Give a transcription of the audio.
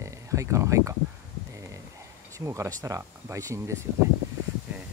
配下の配下、信号からしたら陪臣ですよね。